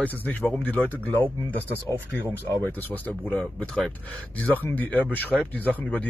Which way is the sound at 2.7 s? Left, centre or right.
Left.